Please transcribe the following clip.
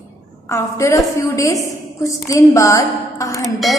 After a few days, कुछ दिन बाद, अ हंटर।